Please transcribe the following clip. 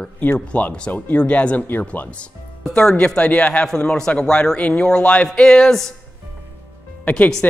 Earplug, so Eargasm earplugs. The third gift idea I have for the motorcycle rider in your life is a kickstand.